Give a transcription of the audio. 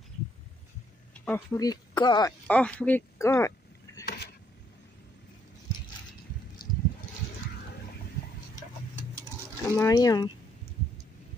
Off record, off record. Mayang.